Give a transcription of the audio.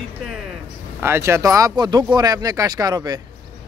अच्छा, तो आपको दुख हो रहा है अपने काश्तकारों पे?